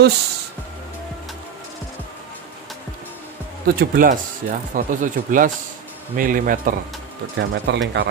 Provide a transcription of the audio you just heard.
117 ya, 117 mm untuk diameter lingkaran.